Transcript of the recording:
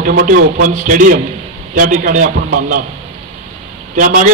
मोठे मोठे open stadium त्या ठिकाणी आपण बांधणार. त्यामागे.